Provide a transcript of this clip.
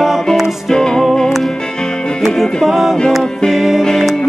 Cobblestone. If you can find the feeling.